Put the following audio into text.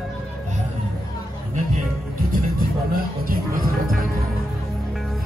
Ɛnɛ deɛ kitchen nti ɔno ɔgye nkuma sɛ ɔtena.